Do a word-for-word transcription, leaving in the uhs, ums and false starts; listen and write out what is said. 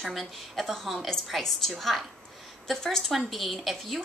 Determine if a home is priced too high. The first one being if you